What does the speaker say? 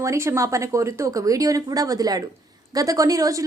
అని క్షమాపణ కోరుతూ ఒక వీడియోను కూడా వదిలాడు. గత కొన్ని రోజులు.